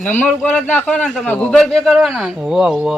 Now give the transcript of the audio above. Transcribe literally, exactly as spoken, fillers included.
Number ઉપર જ નાખવાના ને તમારે ગૂગલ પે કરવાના. હોવા હોવા.